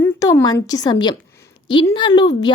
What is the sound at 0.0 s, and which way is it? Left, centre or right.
A woman's voice, centre.